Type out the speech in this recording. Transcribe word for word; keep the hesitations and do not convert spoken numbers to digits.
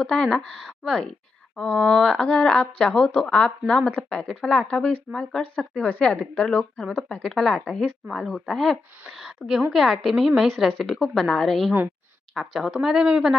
होता है ना, वही। और अगर आप चाहो तो आप ना मतलब पैकेट वाला आटा भी इस्तेमाल कर सकते हो। वैसे अधिकतर लोग घर में तो पैकेट वाला आटा ही इस्तेमाल होता है। तो गेहूं के आटे में ही मैं इस रेसिपी को बना रही हूँ। आप चाहो तो मैदे में भी बना।